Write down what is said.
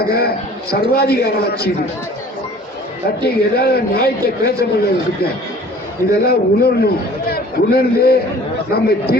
சர்வாதிகார ஆட்சி இது. தட்டி ஏதாவது நியாயத்தை பேச முடியாது. இதெல்லாம் உணரணும். உணர்ந்து நம்மை.